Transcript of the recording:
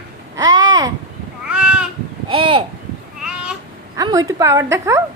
আম্মু একটু পাওয়ার দেখাও।